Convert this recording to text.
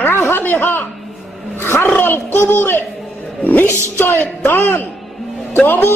আহলিহা হাররাল কুবুরে, নিশ্চয় দান কবর।